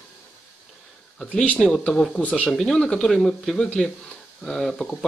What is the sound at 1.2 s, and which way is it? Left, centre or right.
Speech, centre.